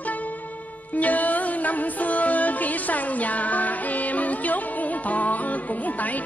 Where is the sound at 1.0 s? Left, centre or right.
Left.